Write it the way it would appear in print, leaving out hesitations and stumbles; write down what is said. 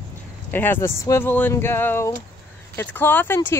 It has the swivel and go. It's cloth and